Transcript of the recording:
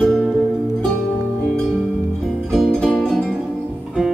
(no speech)